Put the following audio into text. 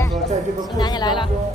新娘也来了。